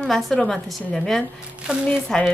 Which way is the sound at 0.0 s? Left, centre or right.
Centre.